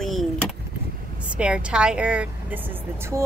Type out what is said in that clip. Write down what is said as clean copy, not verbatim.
Spare tire. This is the tool.